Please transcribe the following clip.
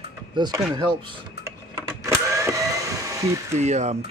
This kind of helps keep the